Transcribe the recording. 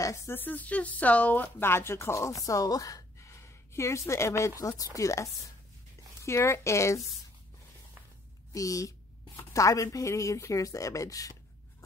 This is just so magical. So here's the image. Let's do this. Here is the diamond painting and here's the image.